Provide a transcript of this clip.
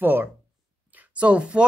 4. So 4